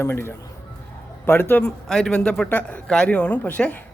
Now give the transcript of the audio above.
വേണ്ടിയിട്ടാണ്. പഠിത്തം ആയിട്ട് ബന്ധപ്പെട്ട കാര്യമാണ്, പക്ഷേ.